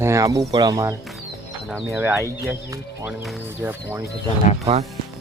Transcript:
આવવું પડે અમારે. અને અમે હવે આવી ગયા છીએ પાણી, જે પાણી છે ત્યાં નાખવા.